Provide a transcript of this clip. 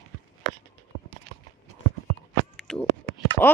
Tu.